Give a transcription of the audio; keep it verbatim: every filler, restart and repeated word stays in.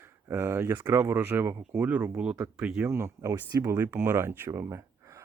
Е, яскраво рожевого кольору, було так приємно, а ось ці були помаранчевими.